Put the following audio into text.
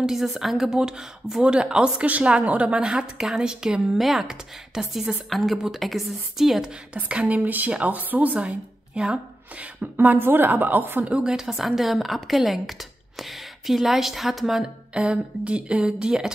Dieses Angebot wurde ausgeschlagen oder man hat gar nicht gemerkt, dass dieses Angebot existiert. Das kann nämlich hier auch so sein, ja. Man wurde aber auch von irgendetwas anderem abgelenkt. Vielleicht hat man dir